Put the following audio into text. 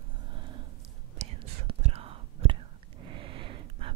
Penso proprio. Ma.